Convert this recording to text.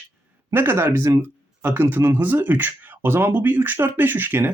Ne kadar bizim akıntının hızı? 3. O zaman bu bir 3, 4, 5 üçgeni.